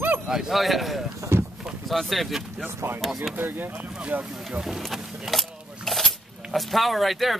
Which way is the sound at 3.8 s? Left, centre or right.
Centre.